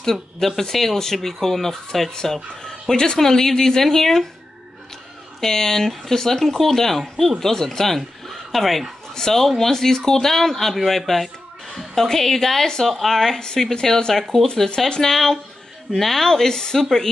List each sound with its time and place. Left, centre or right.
0.0 s speech: centre
5.4 s speech: centre
9.1 s a woman's voice: centre
13.4 s speech: left